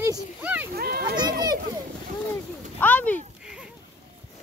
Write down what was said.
Отойдите! Ами!